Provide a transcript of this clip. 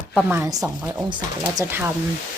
ประมาณ 200 องศาเราจะทำ